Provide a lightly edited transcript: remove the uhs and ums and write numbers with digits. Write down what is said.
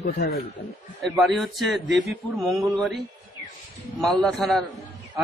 কোথায় বাড়ি? এর বাড়ি হচ্ছে দেবীপুর মঙ্গলবাড়ি, মালদা থানার।